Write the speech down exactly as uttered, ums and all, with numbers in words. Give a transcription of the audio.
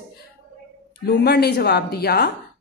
लोमड़ ने जवाब दिया।